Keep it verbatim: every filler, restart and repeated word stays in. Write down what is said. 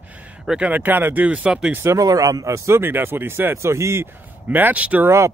We're gonna kinda do something similar. I'm assuming that's what he said. So he matched her up.